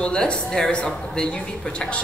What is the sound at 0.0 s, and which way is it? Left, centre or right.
A woman's voice, centre.